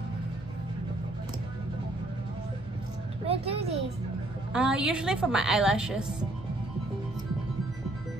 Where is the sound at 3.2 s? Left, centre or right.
Centre.